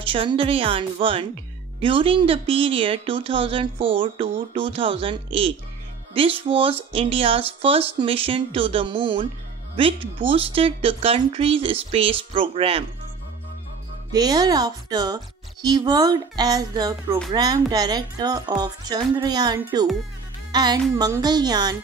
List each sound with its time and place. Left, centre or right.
0.0 s speech: right
14.1 s speech: centre